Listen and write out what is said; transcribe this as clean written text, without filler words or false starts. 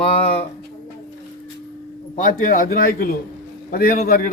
మా పార్టీ అధినాయకులు 15వ తారీఖు.